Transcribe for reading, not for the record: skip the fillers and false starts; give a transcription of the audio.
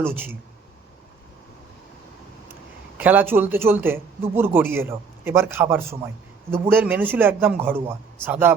লুচি। খেলা চলতে চলতে দুপুর গড়িয়ে এলো, এবার খাবার সময়। দুপুরের মেনু ছিল একদম ঘরোয়া, সাদা।